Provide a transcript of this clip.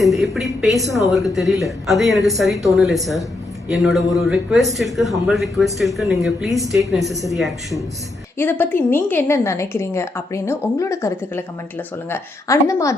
எப்படி பேசணும் அவருக்கு தெரியல. அது எனக்கு சரி தோணலை சார். என்னோட ஒரு ரிக்வெஸ்ட் இருக்கு, ஹம்பிள் ரிக்வெஸ்ட் இருக்கு, நீங்க please take necessary actions. இதை பத்தி நீங்க என்ன நினைக்கிறீங்க அப்படின்னு உங்களோட கருத்துக்களை கமெண்ட்ல சொல்லுங்க. அந்த மாதிரி.